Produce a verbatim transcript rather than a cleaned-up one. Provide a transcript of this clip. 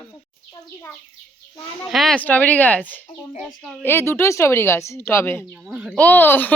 হ্যাঁ, স্ট্রবেরি গাছ। এই দুটোই স্ট্রবেরি গাছ টবে। ও।